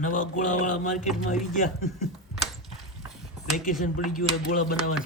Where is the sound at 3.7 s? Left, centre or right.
Left.